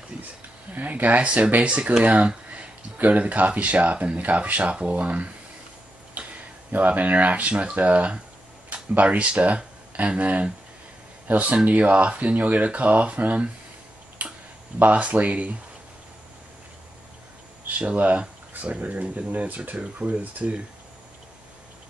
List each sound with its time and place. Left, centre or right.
0.7 s speech: right
3.0 s speech: right
6.2 s tick-tock: right
6.7 s speech: right
14.2 s tick-tock: right
14.8 s speech: right
17.6 s speech: right
19.8 s speech: right